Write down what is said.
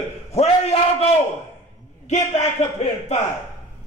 Where are y'all going? Get back up here and fight.